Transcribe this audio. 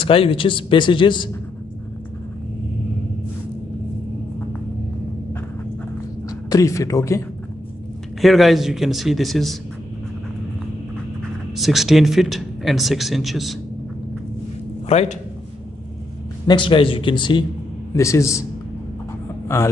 Sky, which is passage is 3 feet. Okay, here guys you can see this is 16 feet and 6 inches, right? Next guys, you can see this is